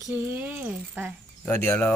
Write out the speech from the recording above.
เค ไป ก็เดี๋ยวเรา